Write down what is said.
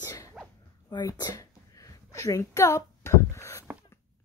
Right. Drink up.